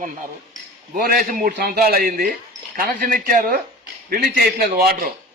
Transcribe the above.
ఉన్నారు. బోర్ వేసి 3 సంవత్సరాలు అయ్యింది. కనెక్షన్ ఇచ్చారు, రిలీజ్ చేయట్లేదు వాటర్.